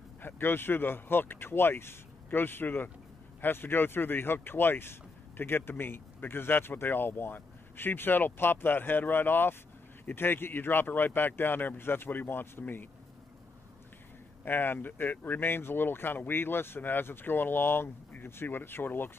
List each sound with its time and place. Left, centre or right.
0.2 s speech: left
14.4 s speech: left